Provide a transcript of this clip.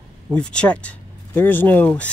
We've checked. There is no